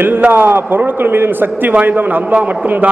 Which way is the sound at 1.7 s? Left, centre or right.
Right.